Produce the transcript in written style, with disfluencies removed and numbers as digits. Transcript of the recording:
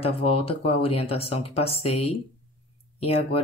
Volta com a orientação que passei. E agora,